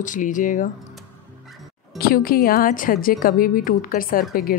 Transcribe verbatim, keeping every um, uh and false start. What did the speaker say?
लीजिएगा, क्योंकि यहाँ छज्जे कभी भी टूटकर सर पे गिर।